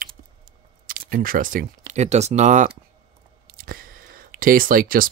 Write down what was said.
Interesting. It does not taste like just